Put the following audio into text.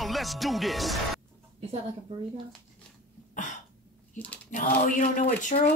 Let's do this. Is that like a burrito? No, you don't know what churro